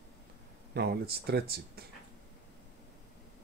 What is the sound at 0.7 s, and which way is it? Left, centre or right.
Speech, right.